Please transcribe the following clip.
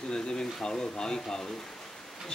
就来这边烤肉烤一烤。